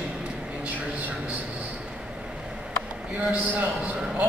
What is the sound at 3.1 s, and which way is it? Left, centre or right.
Speech, right.